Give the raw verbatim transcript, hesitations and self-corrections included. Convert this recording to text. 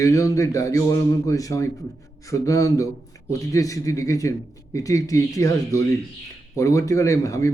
বিবেকানন্দের ডায়েরি অবলম্বন করে স্বামী শ্রদ্ধানন্দ অতীতের স্মৃতি লিখেছেন। এটি একটি ইতিহাস দলিল। পরবর্তীকালে স্বামী।